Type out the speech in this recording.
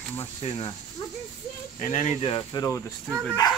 Машина. And I need to fiddle with the stupid.